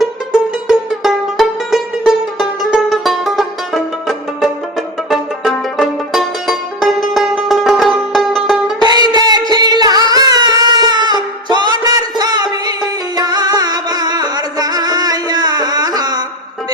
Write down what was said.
এই দেখিলাম সোনার ছবি আবার যাইয়া।